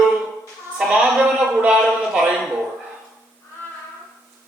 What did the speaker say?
സമാഗമന കൂടാരം എന്ന് പറയുമ്പോൾ.